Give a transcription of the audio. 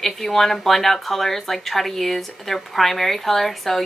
If you want to blend out colors, like try to use their primary color. So